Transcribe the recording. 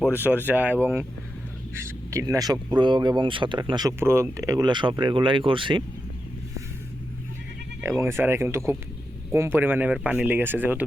পরিচর্যা এবং কীটনাশক প্রয়োগ এবং ছত্রাকনাশক প্রয়োগ এগুলো সব রেগুলারই করছি। এবং এছাড়া কিন্তু খুব কম পরিমাণে এবার পানি লেগেছে, যেহেতু।